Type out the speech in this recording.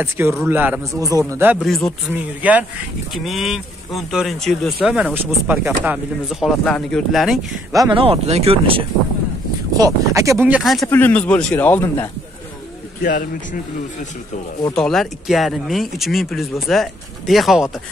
Rullarimiz o'z o'rnida, 130 ming yurgan, 2014-yil do'stlar. Mana ushbu Spark avtomobilimizni holatlarini ko'rdilaring va mana ortidan ko'rinishi. Xo'p, aka, bunga qancha pulimiz bo'lishi kerak oldindan? 2,5-3 ming puli bo'lsa ishib. O'rtoqlar, 2,5 ming, 3 ming plyus bo'lsa bexavotir.